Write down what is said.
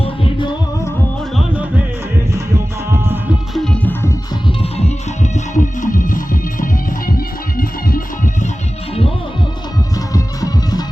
મોંડલ ભેડિયોમાં.